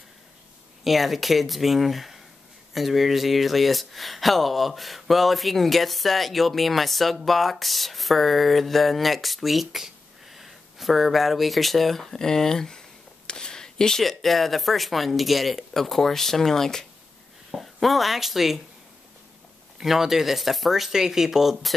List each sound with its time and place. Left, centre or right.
0.8 s speech: centre
19.8 s speech: centre